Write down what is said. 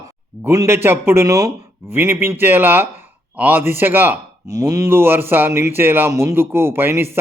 గుండె చప్పుడును వినిపించేలా, ఆ దిశగా ముందు వరుస నిలిచేలా ముందుకు పయనిస్తా.